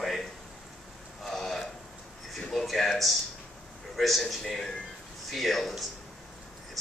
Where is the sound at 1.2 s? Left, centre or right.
Centre.